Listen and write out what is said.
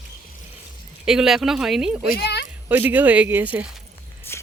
এগুলো এখনো হয়নি, ওইদিকে হয়ে গিয়েছে।